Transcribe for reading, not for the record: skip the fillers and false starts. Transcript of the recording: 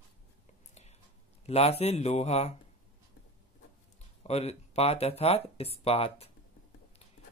ला से लोहा और पात अर्थात इस्पात।